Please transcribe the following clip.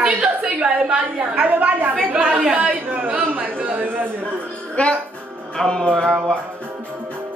You just say you are a Malian. I'm a Malian. Fake Malian. Oh my God. Yeah. Amorawa.